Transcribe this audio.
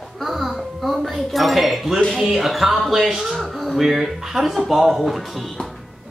Oh my God. Okay, blue key accomplished. How does a ball hold a key?